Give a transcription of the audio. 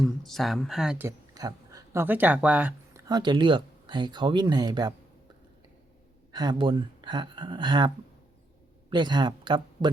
1357 ครับ นอกจากว่าเราจะเลือกให้เขาวินให้แบบ หาบบนหาบ เลขหาบกับเบิ้ล